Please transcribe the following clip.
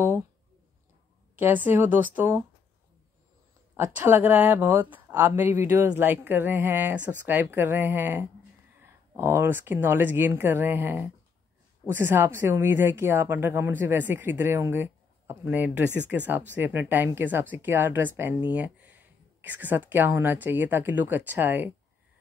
कैसे हो दोस्तों? अच्छा लग रहा है बहुत। आप मेरी वीडियोस लाइक कर रहे हैं, सब्सक्राइब कर रहे हैं और उसकी नॉलेज गेन कर रहे हैं। उस हिसाब से उम्मीद है कि आप अंडरगारमेंट्स भी वैसे ही ख़रीद रहे होंगे अपने ड्रेसेस के हिसाब से, अपने टाइम के हिसाब से क्या ड्रेस पहननी है, किसके साथ क्या होना चाहिए ताकि लुक अच्छा आए।